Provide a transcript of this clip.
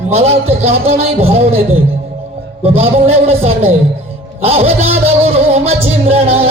मला ते गाता नाही, भारावून येते. बाबांना एवढं सांगणं आहे, अहो दादा गुरु मच्छिंद्रनाथ.